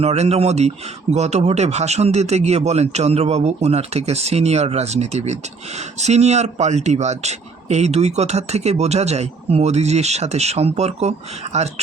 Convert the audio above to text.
নরেন্দ্র মোদী গত ভোটে ভাষণ দিতে গিয়ে বলেন, চন্দ্রবাবু ওনার থেকে সিনিয়র রাজনীতিবিদ, সিনিয়র পাল্টিবাজ। এই দুই কথা থেকে বোঝা যায় মোদিজির সাথে সম্পর্ক আর।